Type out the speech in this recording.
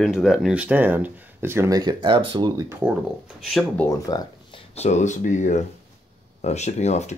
Into that new stand, it's going to make it absolutely portable, shippable, in fact. So this will be shipping off to